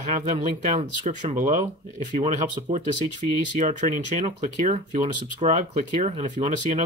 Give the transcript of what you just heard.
I have them linked down in the description below. If you want to help support this HVACR training channel, click here. If you want to subscribe, click here. And if you want to see another